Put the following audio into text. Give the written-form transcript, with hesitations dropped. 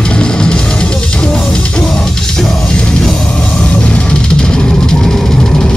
(no speech)